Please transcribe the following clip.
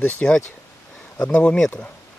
Достигать 1 метра.